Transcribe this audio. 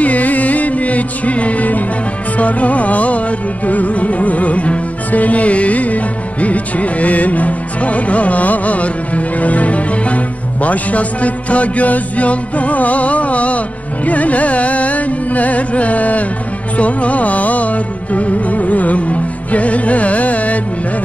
Için sarardım, senin için sarardım. Baş yastıkta göz yolda gelenlere sorardım, gelenlere.